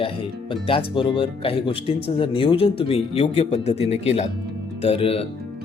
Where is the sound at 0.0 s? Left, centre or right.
Centre.